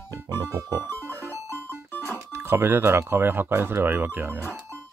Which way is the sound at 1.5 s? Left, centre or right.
Left.